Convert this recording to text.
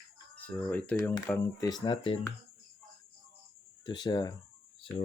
So ito yung pang-test natin. Ito siya. So